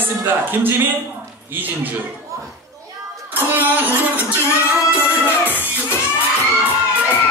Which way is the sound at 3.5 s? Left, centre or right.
Right.